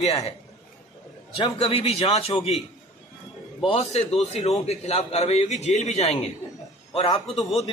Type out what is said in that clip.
गया है। जब कभी भी जांच होगी, बहुत से दोषी लोगों के खिलाफ कार्रवाई होगी, जेल भी जाएंगे। और आपको तो वो।